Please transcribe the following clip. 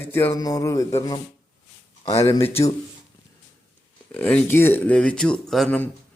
1600 വിതരണം ആരംഭിച്ചു. എനിക്ക് ലഭിച്ചു. കാരണം.